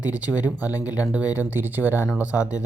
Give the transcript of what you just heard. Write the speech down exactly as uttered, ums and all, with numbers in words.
തിരിച്ചു വരും, അല്ലെങ്കിൽ രണ്ടുപേരും തിരിച്ചു വരാനുള്ള സാധ്യത.